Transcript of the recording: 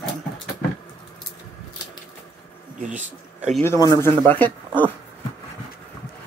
Are you the one that was in the bucket? Oh.